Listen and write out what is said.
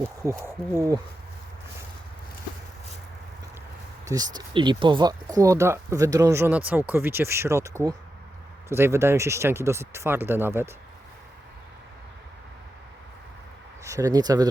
Uhuhu. To jest lipowa kłoda wydrążona całkowicie w środku. Tutaj wydają się ścianki dosyć twarde nawet. Średnica